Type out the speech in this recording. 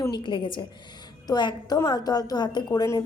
Unique লেগেছে। তো একদম আলতো আলতো হাতে করে নেবে।